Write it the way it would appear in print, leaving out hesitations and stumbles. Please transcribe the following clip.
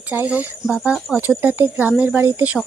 যাই হোক, বাবা অযোধ্যাতে গ্রামের বাড়িতে।